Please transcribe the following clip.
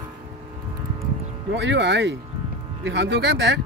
Gió yếu rồi. Thì hòn tôi cán tẹt.